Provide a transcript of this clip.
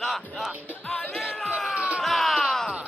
Là, là. Allez là! Là.